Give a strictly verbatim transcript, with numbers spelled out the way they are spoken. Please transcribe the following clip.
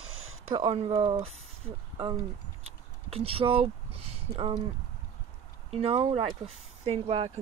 Put on the um control, um, you know, like the thing where I can.